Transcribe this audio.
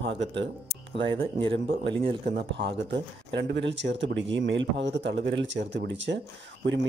ഭാഗത്ത്, അതായത് ഞരമ്പ് വലിഞ്ഞു നിൽക്കുന്ന ഭാഗത്ത് രണ്ട് വിരൽ ചേർത്ത് പിടിക്കുകയും മേൽഭാഗത്ത് തള്ളവിരൽ ചേർത്ത് പിടിച്ച് ഒരു